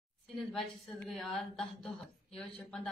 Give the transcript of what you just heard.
سٲنِس بَچَس حظ گٔے آز 10 دۄہ حظ۔ یہِ حظ چھِ 15۔